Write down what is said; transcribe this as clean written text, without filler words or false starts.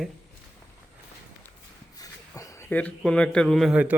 এর কোনো একটা রুমে হয়তো।